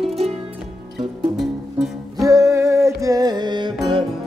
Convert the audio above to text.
Yeah.